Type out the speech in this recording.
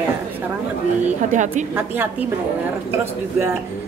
Sekarang lebih Hati-hati. Hati-hati bener. Terus juga.